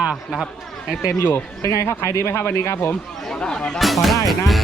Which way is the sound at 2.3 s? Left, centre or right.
Left.